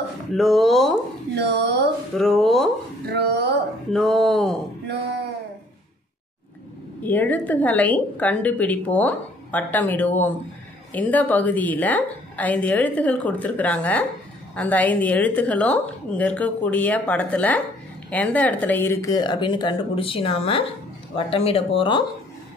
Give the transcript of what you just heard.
Low, low, row, row, no. No. எழுத்துக்களை கண்டுபிடிப்போம், வட்டமிடுவோம். இந்த பகுதியில் 5 எழுத்துகள் கொடுத்துருக்குறாங்க. அந்த 5 எழுத்துகளும் இங்கே இருக்கக்கூடிய படத்தில் எந்த இடத்துல இருக்குது அப்படின்னு கண்டுபிடிச்சி நாம் வட்டமிட போகிறோம்.